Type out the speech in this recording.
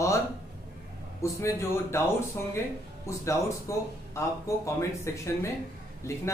और उसमें जो डाउट्स होंगे उस डाउट्स को आपको कमेंट सेक्शन में लिखना।